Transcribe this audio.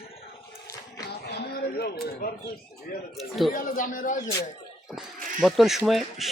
তো বর্তমান সময়ে।